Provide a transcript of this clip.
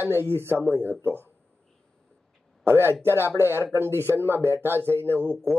ને એ સમય હતો. હવે અત્યારે આપણે એર કન્ડિશનમાં બેઠા છે ને હું.